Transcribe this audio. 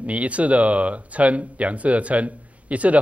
你一次的撑，两次的撑，一次的。